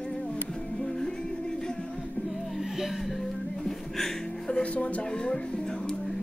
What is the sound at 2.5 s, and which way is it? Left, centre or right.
Music, centre.